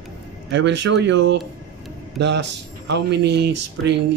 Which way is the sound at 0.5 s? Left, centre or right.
Right.